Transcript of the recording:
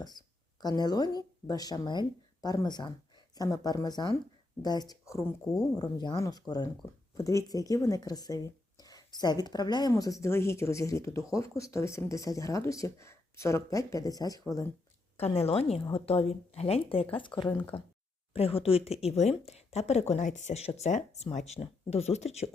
Канелоні, бешамель, пармезан. Саме пармезан дасть хрумку рум'яну скоринку. Подивіться, які вони красиві. Все, відправляємо заздалегідь розігріту духовку 180 градусів 45-50 хвилин. Канелоні готові. Гляньте, яка скоринка. Приготуйте і ви та переконайтеся, що це смачно. До зустрічі!